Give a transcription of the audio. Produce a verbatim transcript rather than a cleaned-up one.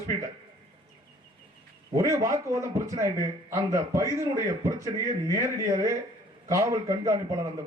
ஒரே வாக்குவாதம், பிரச்சனை ஆயிட்டு. அந்த பையனுடைய பிரச்சனையை நேரடியாகவே காவல் கண்காணிப்பாளர் அந்த.